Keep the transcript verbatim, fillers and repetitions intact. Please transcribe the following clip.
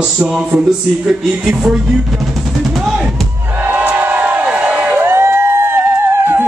Song from the Secret E P for you guys tonight.